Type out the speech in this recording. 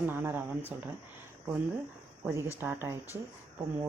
நானும் ரவைன்னு சொல்கிறேன். இப்போ வந்து கொதிக்க ஸ்டார்ட் ஆகிடுச்சு. இப்போ.